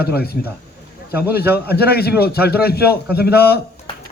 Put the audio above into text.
하도록 하겠습니다. 자, 모두 안전하게 집으로 잘 돌아가십시오. 감사합니다.